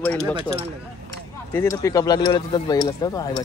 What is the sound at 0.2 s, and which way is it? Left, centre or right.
Speech, centre.